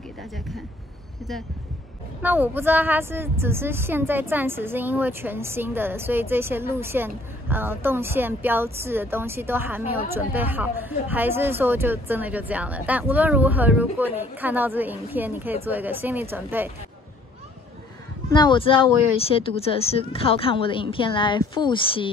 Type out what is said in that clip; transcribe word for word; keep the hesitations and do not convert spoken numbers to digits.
给大家看，就在。那我不知道它是只是现在暂时是因为全新的，所以这些路线、呃动线标志的东西都还没有准备好，还是说就真的就这样了？但无论如何，如果你看到这个影片，你可以做一个心理准备。那我知道我有一些读者是靠看我的影片来复习。